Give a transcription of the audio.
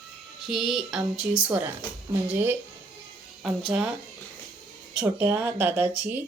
ही आमची स्वरा, म्हणजे आमच्या छोट्या दादाची.